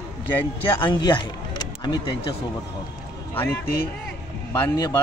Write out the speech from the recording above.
ज्यांच्या अंगी आहे आम्ही त्यांच्यासोबत आहोत आणि ते माननीय.